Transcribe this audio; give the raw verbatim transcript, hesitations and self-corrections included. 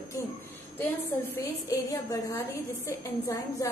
तो यहाँ surface area बढ़ा रही है जिससे एंजाइम।